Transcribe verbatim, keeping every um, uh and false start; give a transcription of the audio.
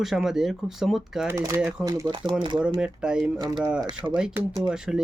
আমাদের খুব চমৎকার। এই যে এখন বর্তমান গরমের টাইম, আমরা সবাই কিন্তু আসলে।